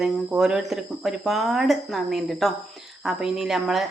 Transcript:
നിങ്ങൾക്ക് ഓരോരുത്തർക്കും ഒരുപാട് നന്ദിയുണ്ട് കേട്ടോ. അപ്പോൾ ഇനി നമ്മൾ